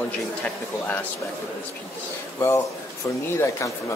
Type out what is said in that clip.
Challenging technical aspect of this piece? Well, for me, that come from a